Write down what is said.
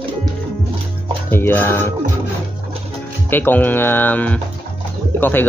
Thì cái con Tiger.